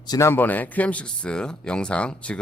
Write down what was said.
지난번에 QM6 영상 지금